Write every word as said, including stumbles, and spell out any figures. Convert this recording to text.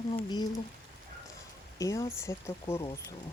Білу. І оце таку розову.